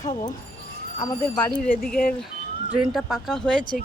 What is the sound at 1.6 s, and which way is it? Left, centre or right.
Speech, left.